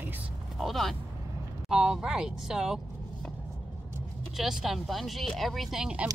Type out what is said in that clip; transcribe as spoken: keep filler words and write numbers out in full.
Hold on. All right, so just unbungee everything and